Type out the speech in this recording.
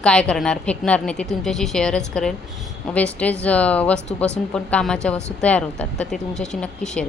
काय करणार, फेकणार नाही, ते तुमच्याशी शेअरच करेल. वेस्टेज वस्तूपासून पण कामाच्या वस्तू तयार होतात, तर ते तुमच्याशी नक्की शेअर.